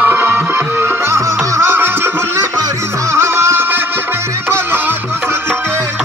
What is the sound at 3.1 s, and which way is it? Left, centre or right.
Music, right.